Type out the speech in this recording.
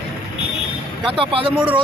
గత 13